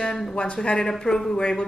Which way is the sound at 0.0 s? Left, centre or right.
Centre.